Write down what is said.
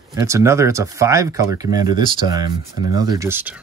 It's a 5-color commander this time, and another just